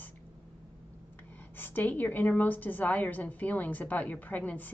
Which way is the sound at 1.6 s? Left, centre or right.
Left.